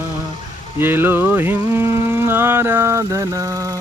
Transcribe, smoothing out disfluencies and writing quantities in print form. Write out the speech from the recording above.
Elohim Aradhana.